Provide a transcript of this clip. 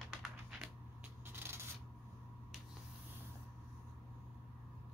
(no speech)